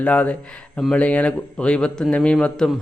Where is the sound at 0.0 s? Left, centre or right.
Centre.